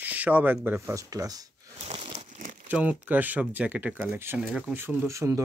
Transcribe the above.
সব একবারে first class, চমৎকার সব জ্যাকেটের কালেকশন। এরকম সুন্দর সুন্দর।